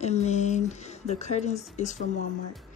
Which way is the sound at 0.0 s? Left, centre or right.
Left.